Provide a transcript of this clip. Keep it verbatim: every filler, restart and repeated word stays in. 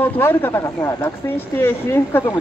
とある方がさ、落選して比例復活も。